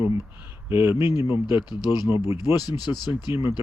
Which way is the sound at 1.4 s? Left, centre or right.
Left.